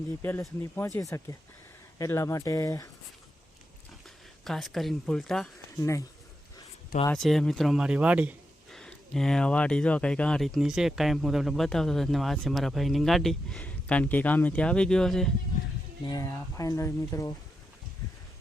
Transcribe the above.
પેલે સુધી પહોંચી શકે, એટલા માટે ખાસ કરીને ભૂલતા નહીં. તો આ છે મિત્રો મારી વાડી, ને વાડી જો કંઈક આ રીતની છે. કાંઈ હું તમને બતાવતો હતો. ને આ છે મારા ભાઈની ગાડી, કારણ કે કામે ત્યાં આવી ગયો છે. ને આ ફાઇનલ મિત્રો.